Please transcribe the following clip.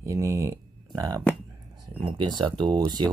Ini nah mungkin satu.